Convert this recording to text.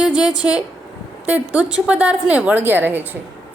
જે છે તે તુચ્છ પદાર્થને વળગ્યા રહે છે.